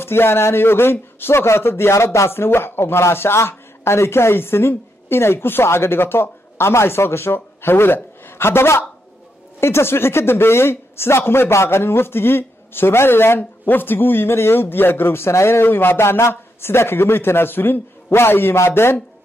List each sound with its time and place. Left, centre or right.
0.0 s a man's voice: left